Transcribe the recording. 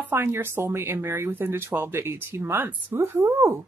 Find your soulmate and marry within the 12 to 18 months. Woohoo!